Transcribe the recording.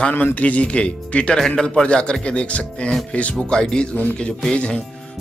प्रधानमंत्री जी के Twitter handle पर जाकर के देख सकते हैं, फेसबुक आईडी उनके जो पेज हैं।